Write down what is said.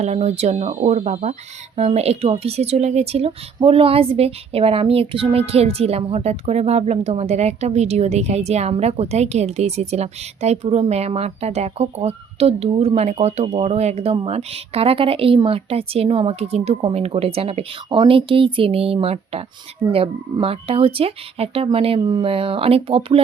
খেলানোর জন্য। ওর বাবা একটু অফিসে চলে গেছিলো, বললো আসবে। এবার আমি একটু সময় খেলছিলাম, হঠাৎ করে ভাবলাম তোমাদের একটা ভিডিও দেখাই যে আমরা কোথায় খেলতে এসেছিলাম। তাই পুরো মাঠটা দেখো কত দূর, মানে কত বড় একদম মাঠ। কারা কারা এই মাঠটা চেনো আমাকে কিন্তু কমেন্ট করে জানাবে। অনেকেই চেনে এই মাঠটা। মাঠটা হচ্ছে একটা মানে অনেক পপুলার।